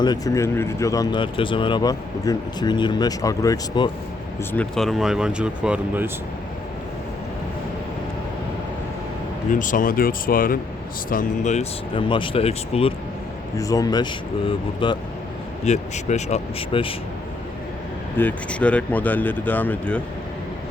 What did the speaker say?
Aleyküm, yeni bir videodan da herkese merhaba. Bugün 2025 Agro Expo İzmir Tarım ve Hayvancılık Fuarı'ndayız. Bugün Samadiyot Fuarı'nın standındayız. En başta Explorer 115, burada 75, 65 diye küçülerek modelleri devam ediyor.